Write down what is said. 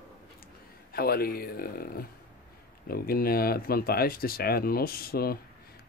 حوالي لو قلنا 18، 9 نص.